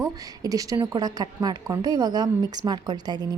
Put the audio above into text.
ಇದಿಷ್ಟನ್ನು ಕೂಡ ಕಟ್ ಮಾಡಿಕೊಂಡು ಇವಾಗ ಮಿಕ್ಸ್ ಮಾಡ್ಕೊಳ್ತಾ ಇದ್ದೀನಿ.